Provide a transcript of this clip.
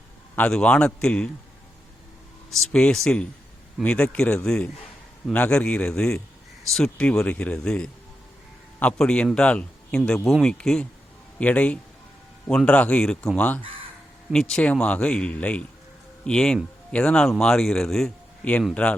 அது வானத்தில் ஸ்பேஸில் மிதக்கிறது, நகர்கிறது, சுற்றி வருகிறது. அப்படியென்றால் இந்த பூமிக்கு எடை ஒன்றாக இருக்குமா? நிச்சயமாக இல்லை. ஏன், எதனால் மாறுகிறது என்றால்,